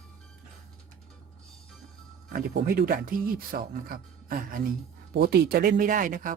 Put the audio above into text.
เดี๋ยวผมให้ดูด่านที่ 22 นะครับ อันนี้ปกติจะเล่นไม่ได้นะครับ